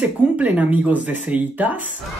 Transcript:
Se cumplen, amigos de Seitas.